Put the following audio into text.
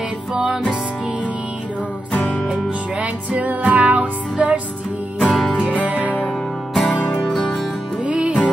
For mosquitoes and drank till I was thirsty again. We